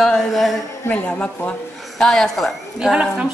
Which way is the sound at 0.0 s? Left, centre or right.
Centre.